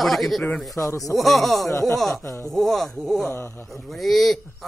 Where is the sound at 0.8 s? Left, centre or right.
Left.